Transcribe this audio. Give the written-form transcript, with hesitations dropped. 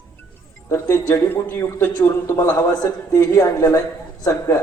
तर ते जडीबुटीयुक्त चूर्ण तुम्हाला हवं असेल तेही आणलेलं आहे सगळ्या.